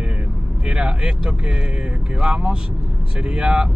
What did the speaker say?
Era esto que vamos, sería